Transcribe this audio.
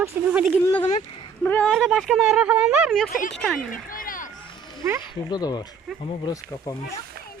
İstedim. Hadi gelin o zaman. Buralarda başka mağara falan var mı yoksa iki tane mi? Şurada da var ama burası kapanmış.